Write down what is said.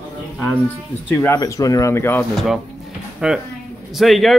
And there's two rabbits running around the garden as well. So there you go.